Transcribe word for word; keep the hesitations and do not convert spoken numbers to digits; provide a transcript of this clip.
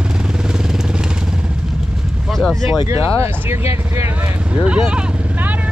Fuck, Just like that. This. You're getting good at this. You're getting.